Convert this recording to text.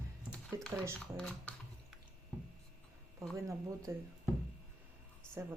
Під кришкою повинно бути все.